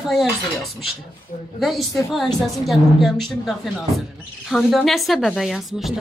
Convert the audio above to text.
Ərizə yazmışdı və istefa ərizəsini gətirib gəlmişdi Müdafiə Nazirinə. Nə səbəbə yazmışdı?